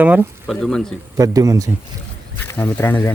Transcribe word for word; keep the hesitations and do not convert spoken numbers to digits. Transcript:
તમારું? પ્રદ્યુમનસિંહ. પ્રદ્યુમનસિંહ. અમે ત્રણ જણ.